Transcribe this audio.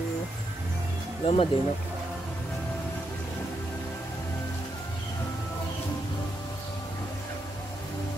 Lama din.